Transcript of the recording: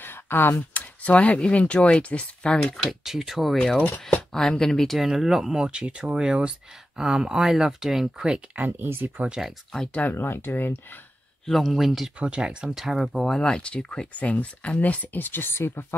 So I hope you've enjoyed this very quick tutorial. I'm going to be doing a lot more tutorials. I love doing quick and easy projects. I don't like doing long-winded projects. I'm terrible. I like to do quick things, and this is just super fast.